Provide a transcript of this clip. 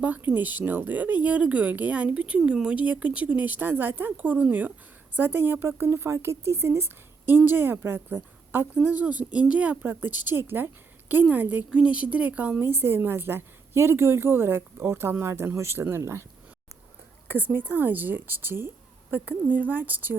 Sabah güneşini alıyor ve yarı gölge, yani bütün gün boyunca yakıcı güneşten zaten korunuyor. Zaten yapraklarını fark ettiyseniz ince yapraklı. Aklınız olsun, ince yapraklı çiçekler genelde güneşi direkt almayı sevmezler. Yarı gölge olarak ortamlardan hoşlanırlar. Kısmet ağacı çiçeği, bakın mürver çiçeği.